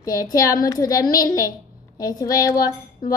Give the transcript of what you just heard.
Te amo to the mille.